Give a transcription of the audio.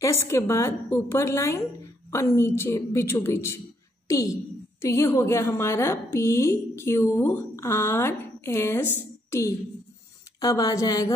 S के बाद ऊपर लाइन और नीचे बीचों बीच टी। तो ये हो गया हमारा PQRST। अब आ जाएगा।